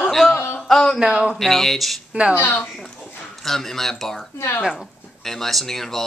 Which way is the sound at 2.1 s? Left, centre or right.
Right.